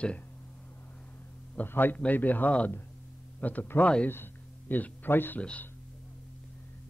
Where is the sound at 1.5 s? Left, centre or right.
Left.